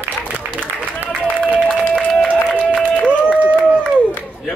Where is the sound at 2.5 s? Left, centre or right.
Left.